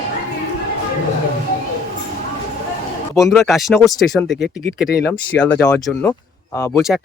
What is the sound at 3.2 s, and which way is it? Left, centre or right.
Speech, centre.